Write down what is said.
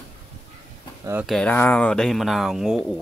Kể ra ở đây mà nào ngô ủ.